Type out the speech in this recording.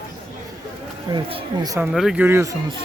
Evet, insanları görüyorsunuz.